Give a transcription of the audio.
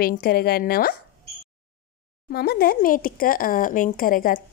වෙන් කරගන්නවා. මම දැන් මේ ටික වෙන් කරගත්තා.